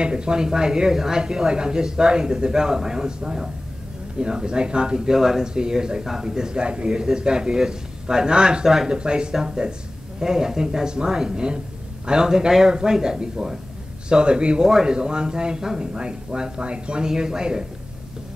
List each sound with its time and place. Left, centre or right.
0.0 s speech: centre
8.6 s speech: centre
8.9 s speech: centre